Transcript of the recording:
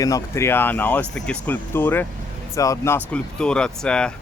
Ринок Тріана. Ось такі скульптури. Це одна скульптура, це.